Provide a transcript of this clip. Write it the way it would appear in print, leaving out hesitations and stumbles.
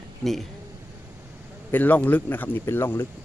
นี่ เป็นร่องลึกนะครับ นี่เป็นร่องลึก